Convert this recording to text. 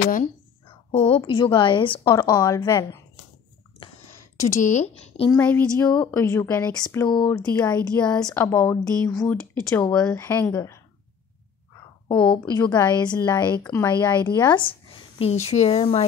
Everyone, hope you guys are all well. Today in my video you can explore the ideas about the wood towel hanger. Hope you guys like my ideas. Please share my